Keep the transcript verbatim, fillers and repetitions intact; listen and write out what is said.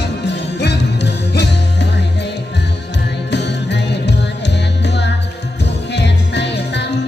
ขอให้ได้กราบไหว้ถึงไทยทั่วแดนทั่ว ทุกแห่งใต้ตำ.